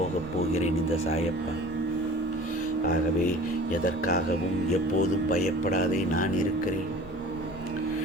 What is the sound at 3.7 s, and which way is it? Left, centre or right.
Speech, left.